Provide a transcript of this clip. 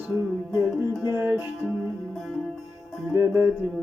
Geldi geçti, gülemedim.